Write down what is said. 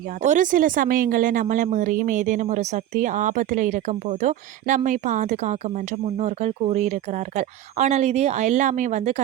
ஒரு சில சமயங்களில் நம்மளை மீறியும் ஏதேனும் ஒரு சக்தி ஆபத்தில் இருக்கும் போதோ நம்மை பாதுகாக்கும் என்று முன்னோர்கள் கூறியிருக்கிறார்கள். ஆனால் இது எல்லாமே வந்து